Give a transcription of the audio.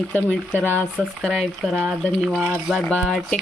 Comment करा, subscribe करा. धन्यवाद. Bye bye, take.